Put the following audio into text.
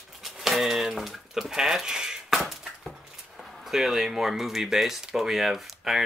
And the patch, clearly more movie-based, but we have Iron